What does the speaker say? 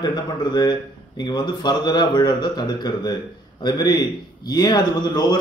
என்ன பண்ணுறது? நீங்கள் வந்து ஃபர்தராக விழறதை தடுக்கிறது. அதேமாதிரி ஏன் அது வந்து லோவர்